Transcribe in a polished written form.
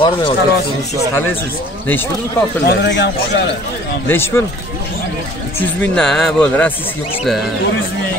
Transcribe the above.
Bormi aka? Siz qalaysiz? Nechi pul bu kokillar? Nodir akam qushlari. Nechi pul? 300 mingdan, ha, bo'ldi, rossiyskiy qushlar. 400 ming.